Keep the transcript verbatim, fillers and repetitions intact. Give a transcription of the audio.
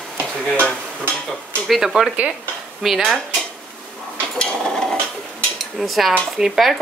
Así que, truquito. Truquito, porque, mirad, o sea, flipar.